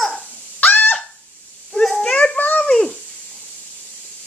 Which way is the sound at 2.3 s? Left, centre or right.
Left.